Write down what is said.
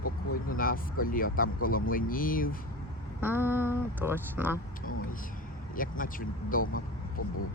Покойну на Асколі, отам коло млинів. А, точно. Ой, як наче вдома побув.